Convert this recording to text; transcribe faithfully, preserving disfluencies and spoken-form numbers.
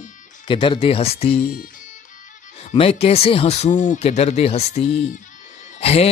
कि दर्द हस्ती, मैं कैसे हंसूं कि दर्द हस्ती है।